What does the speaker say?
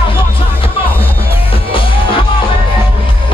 One time, come on. Come on, baby.